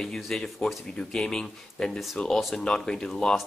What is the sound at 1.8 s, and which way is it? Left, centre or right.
Speech, centre.